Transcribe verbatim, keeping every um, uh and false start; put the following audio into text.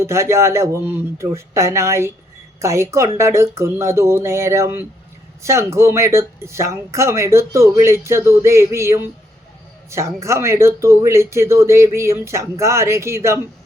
ആയുധജാലവും തുഷ്ടനായി കൈക്കൊണ്ടടുക്കുന്നതു നേരം ശംഖുമെടു ശംഖമെടുത്തു വിളിച്ചതു ദേവിയും ശംഖമെടുത്തു വിളിച്ചതു ദേവിയും ശങ്കാരഹിതം.